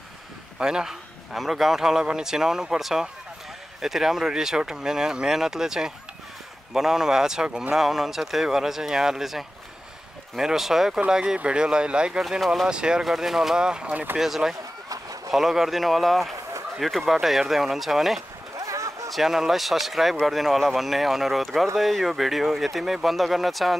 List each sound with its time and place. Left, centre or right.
0.6 s a man's voice: centre
18.6 s a sound: right
19.0 s speech: centre